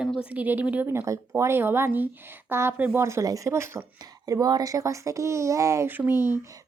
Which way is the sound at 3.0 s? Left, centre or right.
Right.